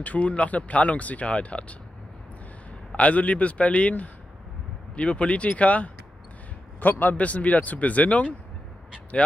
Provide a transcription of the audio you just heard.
Tun noch eine Planungssicherheit hat. Also liebes Berlin, liebe Politiker, kommt mal ein bisschen wieder zur Besinnung. Ja.